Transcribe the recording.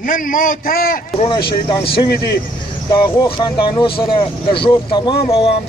نن ما ته. وروڼه شهیدان شوي دي، د هغو خاندانو سره د ږوب تمام عوام.